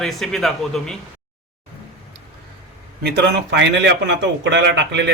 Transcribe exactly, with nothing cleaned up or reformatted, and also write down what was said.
Recipe दाखवतो मी. मित्रांनो, finally आपण आता उकडायला टाकलेले.